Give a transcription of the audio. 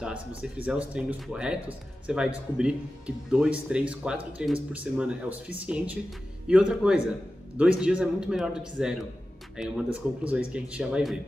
Tá? Se você fizer os treinos corretos, você vai descobrir que 2, 3, 4 treinos por semana é o suficiente. E outra coisa, 2 dias é muito melhor do que zero. É uma das conclusões que a gente já vai ver.